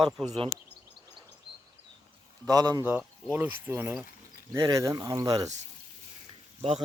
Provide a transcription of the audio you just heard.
Karpuzun dalında oluştuğunu nereden anlarız? Bakın.